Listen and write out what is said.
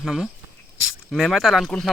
మేమైతే అలా అనుకుంటున్నాము.